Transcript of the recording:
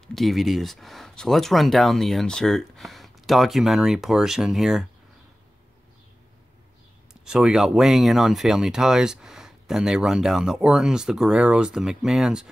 DVDs. So let's run down the insert documentary portion here. So we got weighing in on Family Ties. Then they run down the Ortons, the Guerreros, the McMahons.